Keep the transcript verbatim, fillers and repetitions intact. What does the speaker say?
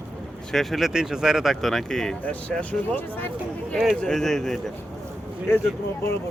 শেষ হলে তিনশো চারে থাকতো নাকি? শেষ হইব। এই যে এই যে এই যে এটা। এই যে তোমার বড় বড়।